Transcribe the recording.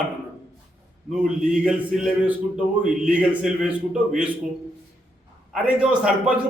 అంటున్నాడు. నువ్వు legal cell వేసుకుంటావు, illegal cell వేసుకుంటావు, వేసుకో. అరే ఇంకా సర్పంచ్.